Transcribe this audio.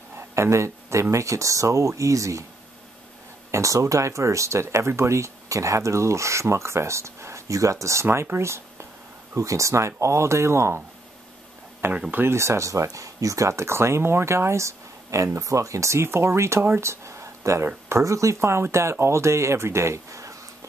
And they make it so easy and so diverse that everybody can have their little schmuck fest. You got the snipers who can snipe all day long and are completely satisfied. You've got the Claymore guys and the fucking C4 retards that are perfectly fine with that all day, every day.